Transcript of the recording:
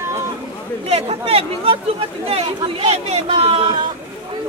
Lehkha pek ringawt chu nga tinge i ui em em a.